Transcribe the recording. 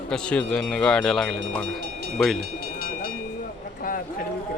कसे जण गाड्या लागल्यात बघा बैल.